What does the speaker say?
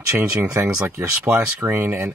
changing things like your splash screen and